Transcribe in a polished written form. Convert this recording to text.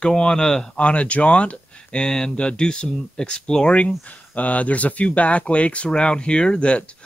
Go on a jaunt and do some exploring. There's a few back lakes around here that